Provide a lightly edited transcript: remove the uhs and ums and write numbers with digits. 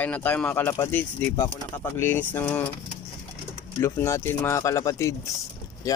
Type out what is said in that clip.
Kain na tayo mga kalapatids. Di pa ako nakapaglinis ng loof natin mga kalapatids.